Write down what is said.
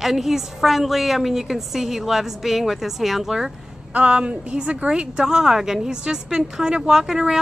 And he's friendly. I mean, you can see he loves being with his handler. He's a great dog, and he's just been kind of walking around.